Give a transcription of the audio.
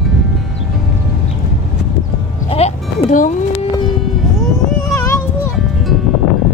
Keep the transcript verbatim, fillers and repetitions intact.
ढुम।